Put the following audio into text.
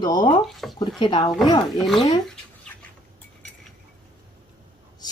그렇게 나오고요. 얘는.